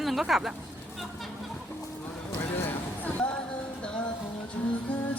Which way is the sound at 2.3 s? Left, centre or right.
Left.